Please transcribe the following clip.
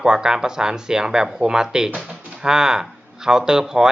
กว่าการประสานเสียงแบบโครมาติก 5 เคาน์เตอร์พอยต์